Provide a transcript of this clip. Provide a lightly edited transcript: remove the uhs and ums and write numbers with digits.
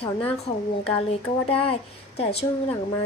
ถวหน้าของวงการเลยก็ว่าได้ แต่ช่วงหลังมา